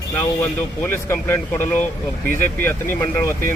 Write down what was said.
ನಾವು ಒಂದು police complaint ಕೊಡಲು ಬಿಜೆಪಿ ಅಥಣಿ ಮಂಡಳ ವತಿಯಿಂದ.